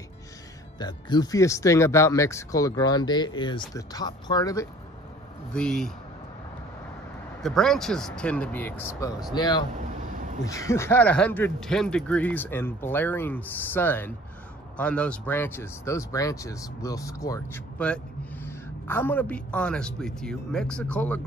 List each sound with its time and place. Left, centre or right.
0.7 s speech: centre
5.5 s speech: centre
7.4 s speech: centre
9.8 s a sound: right
10.4 s speech: centre